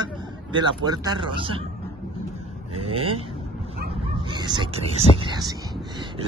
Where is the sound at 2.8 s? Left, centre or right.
Right.